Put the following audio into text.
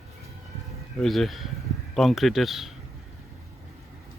ওই যে কংক্রিটের।